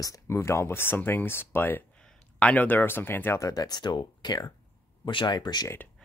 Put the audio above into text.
Moved on with some things, but I know there are some fans out there that still care, which I appreciate.